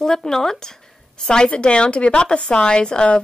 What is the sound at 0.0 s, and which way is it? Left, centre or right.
A woman's voice, centre.